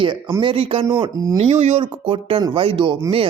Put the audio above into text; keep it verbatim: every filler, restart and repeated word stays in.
અમેરિકાનો New York cotton વાયદો મે.